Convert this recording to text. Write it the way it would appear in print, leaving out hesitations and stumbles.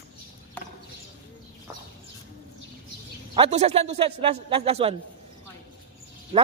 Ah, two sets lang, two sets. Last, last, last one.